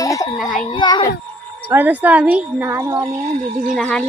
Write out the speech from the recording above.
फिर नहाएंगे। और दोस्तों अभी नहा धोवा लिए हैं, दीदी भी नहा ली।